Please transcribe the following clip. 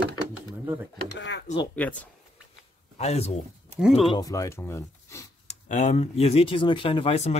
Müssen wir da wegnehmen. So, jetzt. Also, Rücklaufleitungen. Ihr seht hier so eine kleine weiße